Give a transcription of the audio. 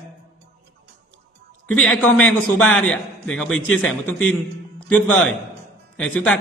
Quý vị hãy comment có số 3 đi ạ, để Ngọc Bình chia sẻ một thông tin tuyệt vời để chúng ta.